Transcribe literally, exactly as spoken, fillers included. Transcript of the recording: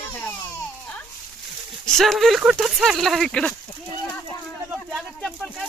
शर्विल कुठं चालला इकडं? चप्पल काय?